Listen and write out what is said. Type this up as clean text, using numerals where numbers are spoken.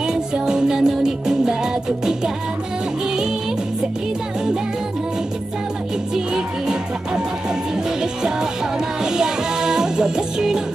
ンションなのにうまくいかない。星座占い今朝は1位だったはずでしょ。 Oh my god 私の。